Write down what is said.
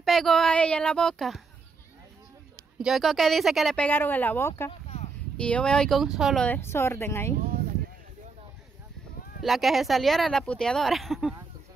Pegó a ella en la boca. Yo oigo que dice que le pegaron en la boca. Y yo veo ahí con un solo desorden ahí. La que se salió era la puteadora.